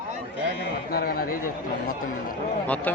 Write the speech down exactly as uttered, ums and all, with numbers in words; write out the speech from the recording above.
పద్నాలుగున్నర చెప్తున్నాం మొత్తం మీద. మొత్తం.